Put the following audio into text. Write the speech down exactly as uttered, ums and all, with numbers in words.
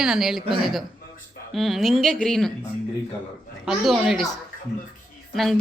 ನಾನು ಹೇಳಿಕ್ ಬಂದಿದ್ದು. ಹ್ಞೂ, ನಿಂಗೆ ಗ್ರೀನು. ನಂಗೆ ಗ್ರೀನ್ ಕಲರ್. ಅದು ಅವನು ಹಿಡಿಸ್ ನಂಗೆ.